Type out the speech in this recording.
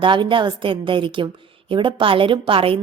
മാതാവിന്റെ അവസ്ഥ എന്തായിരിക്കും? ഇവിടെ പലരും പറയുന്ന.